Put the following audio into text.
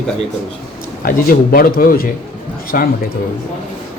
કાર્યકરો છે. આજે જે હોબાળો થયો છે, શા માટે થયો છે?